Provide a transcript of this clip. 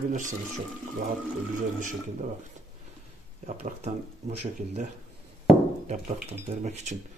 Bilirsiniz çok rahat ve güzel bir şekilde bakın. Yapraktan bu şekilde yapraktan vermek için.